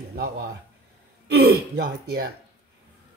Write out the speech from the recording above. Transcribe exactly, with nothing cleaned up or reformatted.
Nó và do hai tia.